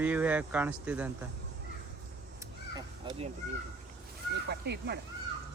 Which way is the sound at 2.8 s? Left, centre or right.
Centre.